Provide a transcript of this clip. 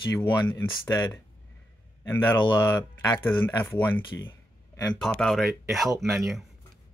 G1 instead, and that'll act as an F1 key and pop out a help menu.